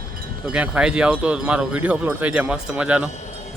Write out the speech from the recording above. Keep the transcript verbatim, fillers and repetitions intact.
તો ક્યાંક ફાઈવજી આવતો તો મારો વિડીયો અપલોડ થઈ જાય મસ્ત મજાનો.